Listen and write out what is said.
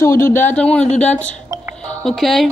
So we do that. I want to do that. Okay.